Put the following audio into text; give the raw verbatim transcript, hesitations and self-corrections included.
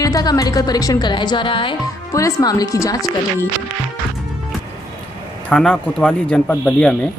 पीड़िता का मेडिकल परीक्षण कराया जा रहा है। पुलिस मामले की जांच कर रही है। थाना कोतवाली जनपद बलिया में।